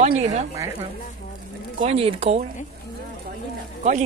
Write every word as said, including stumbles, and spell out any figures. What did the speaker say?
Có nhìn đó. Có nhìn cố đấy. Có nhìn.